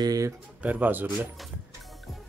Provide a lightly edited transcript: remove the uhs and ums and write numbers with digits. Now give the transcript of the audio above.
Pervazurile.